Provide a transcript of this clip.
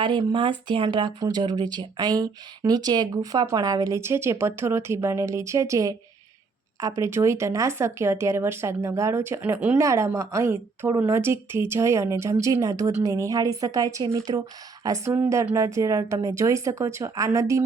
બારે માસ ધ્યાન રાખવું જરૂરી છે. અહીં નીચે એક ગુફા પણ આવેલી છે, જે પથ્થરોથી બનેલી છે, જે આપણે જોઈ તો ના શકીએ, અત્યારે વરસાદનો ગાળો છે. અને ઉનાળામાં અહીં થોડું નજીકથી જઈ અને જમજીરના ધોધને નિહાળી શકાય છે. મિત્રો, આ સુંદર નજારો તમે જોઈ શકો છો. આ નદી.